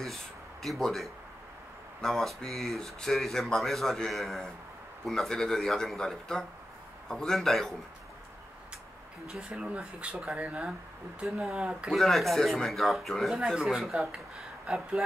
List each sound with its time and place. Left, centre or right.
0.0 s speech: centre
9.4 s speech: centre
11.2 s speech: centre
11.9 s speech: centre